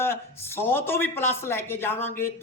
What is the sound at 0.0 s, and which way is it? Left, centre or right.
Speech, centre.